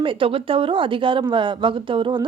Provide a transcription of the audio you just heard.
தொகுத்தவரும் அதிகாரம் வகுத்தவரும் வந்து.